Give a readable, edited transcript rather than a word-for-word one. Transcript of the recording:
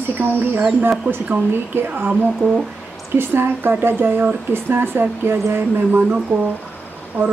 सिखाऊंगी। आज मैं आपको सिखाऊंगी कि आमों को किस तरह काटा जाए और किस तरह सर्व किया जाए मेहमानों को। और।